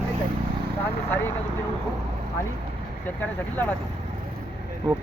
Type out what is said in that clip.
नाही झाली तर आम्ही सारे एका उठू आणि शेतकऱ्यासाठी लढा देऊ.